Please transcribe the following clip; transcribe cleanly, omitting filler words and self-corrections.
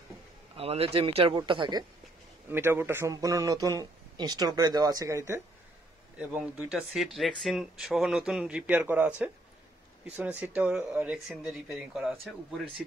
আমাদের যে মিটার বোর্ডটা থাকে, মিটার বোর্ডটা সম্পূর্ণ নতুন ইনস্টল করে দেওয়া আছে গাড়িতে, এবং দুইটা সিট রেক্সিন সহ নতুন রিপেয়ার করা আছে। পিছনের সিটটাও রেক্সিন দিয়ে রিপেয়ারিং করা আছে, উপরের সিট।